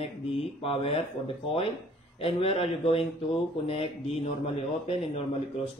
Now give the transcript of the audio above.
The power for the coil, and where are you going to connect the normally open and normally closed.